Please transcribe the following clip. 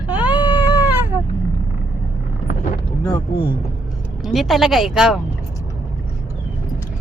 Ah! Huwag na ako. Hindi talaga ikaw.